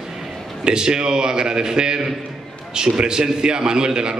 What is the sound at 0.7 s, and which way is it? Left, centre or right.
A man's voice, right.